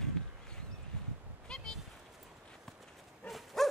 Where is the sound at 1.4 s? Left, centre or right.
Centre.